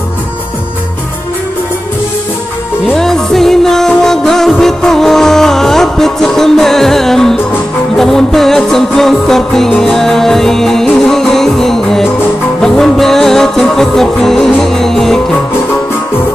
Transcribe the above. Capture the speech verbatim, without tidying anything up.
يا زينة وقلبي طاب تخمام، ضل بات نفكر فيك، ضل بات نفكر فيك.